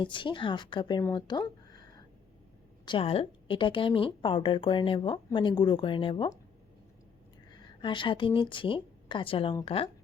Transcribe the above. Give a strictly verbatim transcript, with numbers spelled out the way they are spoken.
নিচ্ছি হাফ কাপের মতো চাল, এটাকে আমি পাউডার করে নেব, মানে গুঁড়ো করে নেব। আর সাথে নিচ্ছি কাঁচা লঙ্কা।